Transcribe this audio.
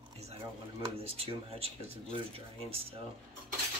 Because I don't want to move this too much because the glue's drying still.